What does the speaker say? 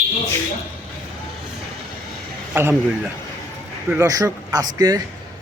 আলহামদুলিল্লাহ। প্রিয় দর্শক, আজকে